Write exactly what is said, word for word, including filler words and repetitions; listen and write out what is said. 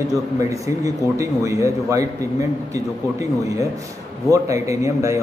जो मेडिसिन की कोटिंग हुई है, जो वाइट पिगमेंट की जो कोटिंग हुई है, वो टाइटेनियम डाई।